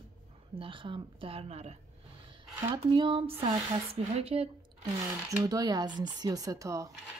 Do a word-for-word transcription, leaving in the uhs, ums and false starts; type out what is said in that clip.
نخم در نره. بعد میام سرتسبیح هایی که جدای از این سی و سه تا.